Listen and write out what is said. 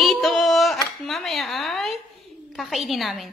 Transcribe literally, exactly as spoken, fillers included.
Ito, at mamaya ay kakainin namin.